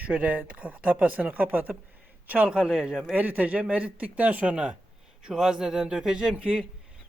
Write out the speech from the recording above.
Şöyle tapasını kapatıp çalkalayacağım, eriteceğim. Erittikten sonra şu hazneden dökeceğim ki.